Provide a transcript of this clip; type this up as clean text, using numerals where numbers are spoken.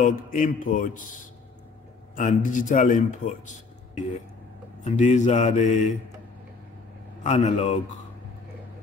Inputs and digital inputs here, and these are the analog.